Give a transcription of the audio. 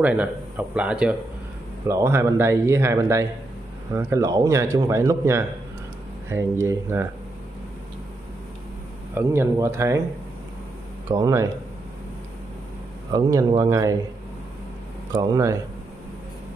Đây nè, đọc lạ chưa? Lỗ hai bên đây với hai bên đây. Cái lỗ nha chứ không phải nút nha. Hàng gì nè, ấn nhanh qua tháng, còn này ấn nhanh qua ngày, còn này.